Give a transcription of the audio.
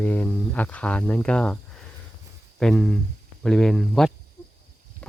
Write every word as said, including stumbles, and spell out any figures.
เวณอาคารนั้นก็ เป็นบริเวณวัด